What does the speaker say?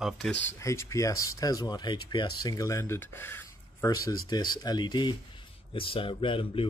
Of this HPS, 1000 watt HPS single-ended versus this LED. It's red and blue.